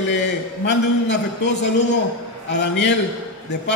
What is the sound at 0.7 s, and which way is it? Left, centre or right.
A man's voice, left.